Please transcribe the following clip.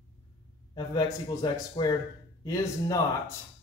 F of x equals x squared is not